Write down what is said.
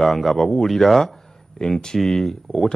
Ng'ababuulira nti.